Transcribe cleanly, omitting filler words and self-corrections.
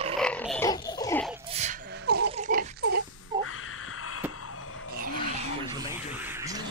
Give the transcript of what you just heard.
Where's the Major?